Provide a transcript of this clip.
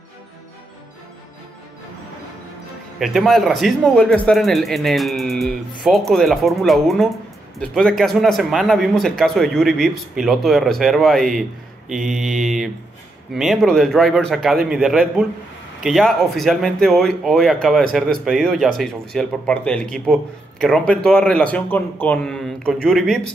El tema del racismo vuelve a estar en el foco de la Fórmula 1, después de que hace una semana vimos el caso de Jüri Vips, piloto de reserva y miembro del Drivers Academy de Red Bull, que ya oficialmente hoy acaba de ser despedido, ya se hizo oficial por parte del equipo, que rompen toda relación con Jüri Vips.